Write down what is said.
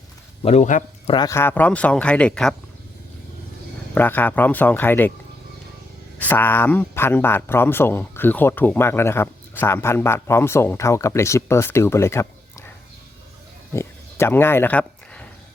มาดูครับ ราคาพร้อมซองไคเหล็กครับ ราคาพร้อมซองไคเหล็ก 3,000 บาทพร้อมส่ง คือโคตรถูกมากแล้วนะครับ 3,000 บาทพร้อมส่งเท่ากับเหล็ก chipper steel ไปเลยครับ นี่จำง่ายนะครับ